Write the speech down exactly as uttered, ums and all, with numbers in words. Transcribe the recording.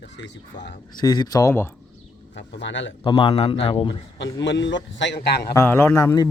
จะสี่สิบกว่าครับ สี่สิบสองบ่ ครับประมาณนั้นแหละ ประมาณนั้นนะครับผม มันเหมือนรถไซส์กลางๆครับ อ่าล้อนำนี่